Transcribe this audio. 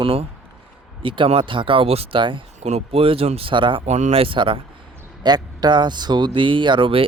কোনো ইকামা থাকা অবস্থায় কোনো প্রয়োজন ছাড়া, অন্যায় ছাড়া একটা সৌদি আরবে।